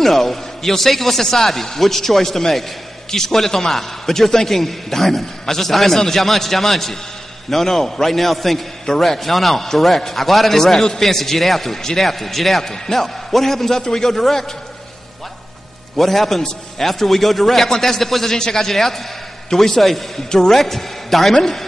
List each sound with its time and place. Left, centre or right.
0.0 s a man's voice: centre
12.6 s speech: left
12.9 s a man's voice: centre
16.0 s a man's voice: centre
18.4 s speech: centre
18.7 s a man's voice: centre
20.2 s speech: centre
20.5 s a man's voice: centre